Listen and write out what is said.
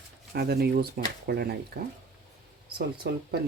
ಅದನ್ನು ಯೂಸ್ ಮಾಡ್ಕೊಳ್ಳೋಣ. ಈಗ ಸ್ವಲ್ಪ ಸ್ವಲ್ಪ.